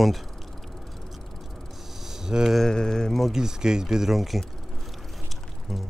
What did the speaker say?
Z Mogilskiej, z Biedronki.